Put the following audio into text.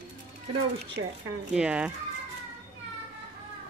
You can always check, can't you? Yeah.